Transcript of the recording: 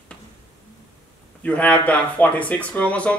You have the 46 chromosome.